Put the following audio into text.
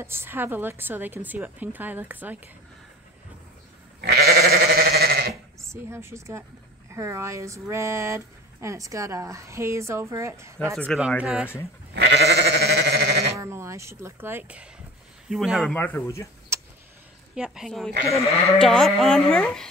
Let's have a look so they can see what Pinkeye looks like. See how she's got her eye is red and it's got a haze over it. That's a good eye there, see? That's what a normal eye should look like. You wouldn't have a marker, would you? Yep, hang on. We put a dot on her.